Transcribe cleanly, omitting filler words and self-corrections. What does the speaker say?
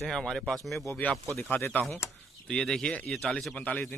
हैं हमारे पास में, वो भी आपको दिखा देता हूँ। तो ये देखिए, ये 40 से 45 दिन।